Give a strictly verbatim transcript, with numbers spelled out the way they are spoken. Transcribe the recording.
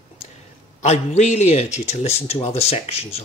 I really urge you to listen to other sections.